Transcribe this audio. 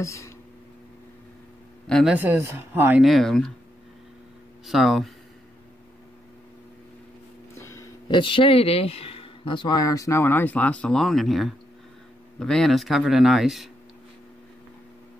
And this is high noon. So it's shady. That's why our snow and ice lasts so long in here. The van is covered in ice.